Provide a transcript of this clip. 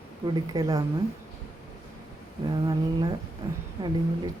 കുടിക്കലാണ്. നല്ല അടിപൊളി.